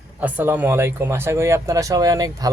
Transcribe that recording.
আসসালামু আলাইকুম, আশা করি আপনারা সবাই অনেক ভালো।